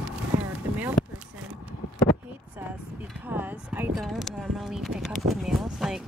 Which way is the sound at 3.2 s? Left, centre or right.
Right.